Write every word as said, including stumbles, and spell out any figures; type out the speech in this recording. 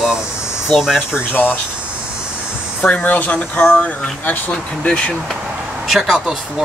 Uh, Flowmaster exhaust. Frame rails on the car are in excellent condition. Check out those floor.